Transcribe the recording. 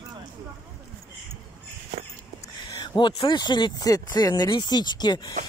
Вот, слышали цены? Лисички.